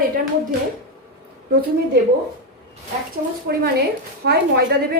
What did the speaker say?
এটার মধ্যে প্রথমে দেব 1 চামচ পরিমাণে হয় ময়দা দেবেন।